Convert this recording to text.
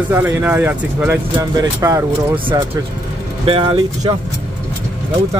Az elején eljátszik vele az ember egy pár óra hosszát, hogy beállítsa, de utána.